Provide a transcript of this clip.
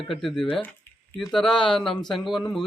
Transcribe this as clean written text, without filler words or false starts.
ಕಟ್ಟಿದ್ದೀವಿ. ಈ ಥರ ನಮ್ಮ ಸಂಘವನ್ನು.